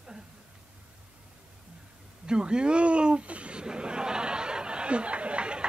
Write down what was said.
Doe op.